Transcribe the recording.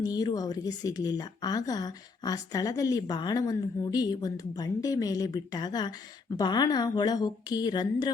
ನೀರು ಅವರಿಗೆ ಸಿಗಲಿಲ್ಲ. ಆಗ ಆ ಸ್ಥಳದಲ್ಲಿ ಬಾಣವನ್ನು ಹೂಡಿ ಒಂದು ಬಂಡೆ ಮೇಲೆ ಬಿಟ್ಟಾಗ ಬಾಣ ಒಳಹೊಕ್ಕಿ ರಂಧ್ರ.